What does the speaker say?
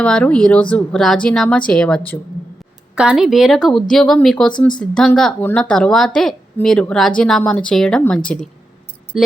వారు ఈరోజు రాజీనామా చేయవచ్చు. కానీ వేరొక ఉద్యోగం మీకోసం సిద్ధంగా ఉన్న తరువాతే మీరు రాజీనామాను చేయడం మంచిది.